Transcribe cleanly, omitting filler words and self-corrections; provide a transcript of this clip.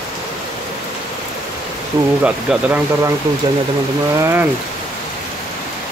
Tuh gak terang-terang tuh hujannya teman-teman.